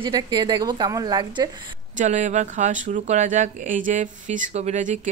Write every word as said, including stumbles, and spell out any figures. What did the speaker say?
যেটা খেয়ে দেখবো কেমন লাগছে। চলো এবার খাওয়া শুরু করা যাক। এই যে ফিশ কবিরাজি।